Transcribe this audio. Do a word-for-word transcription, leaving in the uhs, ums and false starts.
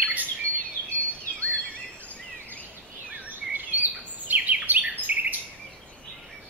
(no speech)